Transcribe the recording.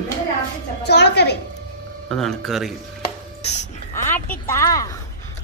ചോളക്കറി. അതാണ് കറി. ആട്ടിത്താ.